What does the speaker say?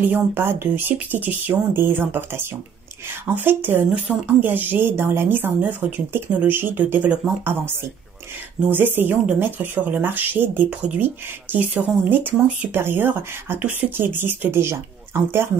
N'oublions pas de substitution des importations. En fait, nous sommes engagés dans la mise en œuvre d'une technologie de développement avancée. Nous essayons de mettre sur le marché des produits qui seront nettement supérieurs à tout ce qui existe déjà en termes.